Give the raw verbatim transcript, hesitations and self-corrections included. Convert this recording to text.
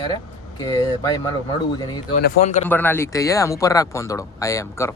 કે ભાઈ મારે મળવું છે નહીં, તો એને ફોન કર, નંબર ના લીક થઈ જાય. આમ ઉપર રાખ ફોન થોડો. હા, એમ કરો.